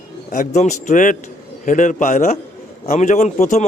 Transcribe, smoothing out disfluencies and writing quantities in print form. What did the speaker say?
একদম স্ট্রেট হেডের পায়রা। আমি যখন প্রথম